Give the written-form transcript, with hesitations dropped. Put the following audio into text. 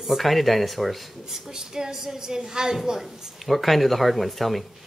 What kind of dinosaurs? Squish dinosaurs and hard ones. What kind are the hard ones? Tell me.